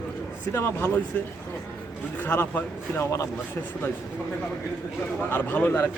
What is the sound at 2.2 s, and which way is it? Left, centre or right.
A man's voice, left.